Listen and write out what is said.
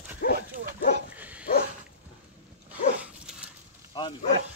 Watch your.